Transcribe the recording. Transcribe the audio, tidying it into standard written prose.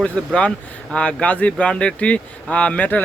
পরিচিত ব্র্যান্ড গাজী ব্র্যান্ডের একটি মেটাল।